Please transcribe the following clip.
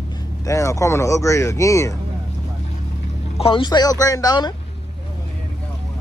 Damn, Carmen done upgraded again. Carmen, you stay upgrading down there?